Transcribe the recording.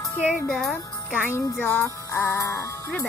Here are the kinds of ribbon.